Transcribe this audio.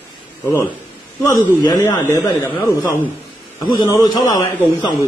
ဟုတ်ပါလား။ သူကသူယန္တရားလဲပတ်နေတာ ခင်ဗျားတို့မဆောင်ဘူး။ အခုကျွန်တော်တို့6လပိုင်းအကုန်ကြီးစောင့်ပေး။